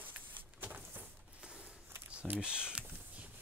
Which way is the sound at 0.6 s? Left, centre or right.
Right.